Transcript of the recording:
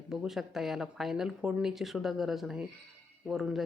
बघू शकता, याला फायनल फोडणीची सुद्धा गरज नाही. वरून जरी.